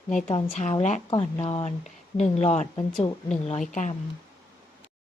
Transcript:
ในตอนเช้าและก่อนนอน 1 หลอดบรรจุ 100 กรัม